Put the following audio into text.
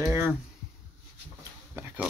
There. Back up.